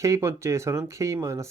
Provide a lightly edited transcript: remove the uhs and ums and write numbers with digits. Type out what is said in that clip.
K번째에서는 K-